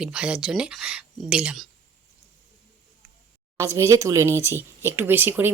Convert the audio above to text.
ভাজার জন্যে দিলাম। মাছ ভেজে তুলে নিয়েছি। একটু বেশি করেই।